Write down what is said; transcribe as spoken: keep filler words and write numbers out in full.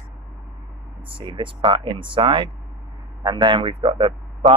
You can see this part inside, and then we've got the